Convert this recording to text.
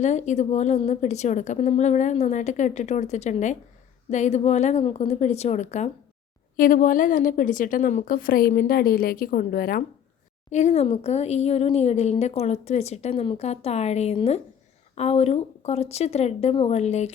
ഇതുപോലെ ഒന്ന് പിടിച്ചു കൊടുക്കാം. അപ്പം നമ്മളിവിടെ നന്നായിട്ട് കെട്ടിട്ട് കൊടുത്തിട്ടുണ്ട്. ഇതുപോലെ നമുക്കൊന്ന് പിടിച്ചു കൊടുക്കാം. ഇതുപോലെ തന്നെ പിടിച്ചിട്ട് നമുക്ക് ഫ്രെയിമിന്റെ അടിയിലേക്ക് കൊണ്ടുവരാം. ഇനി നമുക്ക് ഈ ഒരു നീഡിലിന്റെ കൊളുത്ത് വെച്ചിട്ട് നമുക്ക് ആ താഴേന്ന് ആ ഒരു കുറച്ച് ത്രെഡ് മുകളിലേക്ക്.